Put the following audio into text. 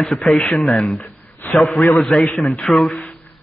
Emancipation and self-realization and truth.